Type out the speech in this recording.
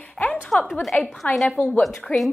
And topped with a pineapple whipped cream.